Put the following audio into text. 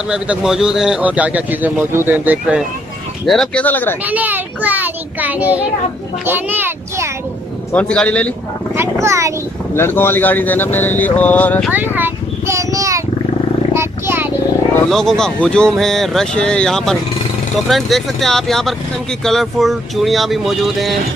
में अभी तक मौजूद हैं और क्या क्या चीज़ें मौजूद हैं देख रहे हैं। ज़ैनब कैसा लग रहा है? मैंने कौन सी गाड़ी ले ली? लड़कों वाली गाड़ी ज़ैनब ने ले ली। और लोगों का हुजूम है, रश है यहाँ पर। तो फ्रेंड्स देख सकते हैं आप यहाँ पर किस्म की कलरफुल चूड़ियाँ भी मौजूद हैं।